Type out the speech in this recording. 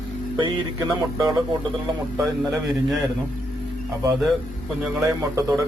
ഇപ്പൊ ഈ ഇരിക്കുന്ന മുട്ടകളുടെ കൂട്ടത്തിലുള്ള മുട്ട ഇന്നലെ വിരിഞ്ഞായിരുന്നു. അപ്പൊ അത് കുഞ്ഞുങ്ങളെ മുട്ടത്തോടെ.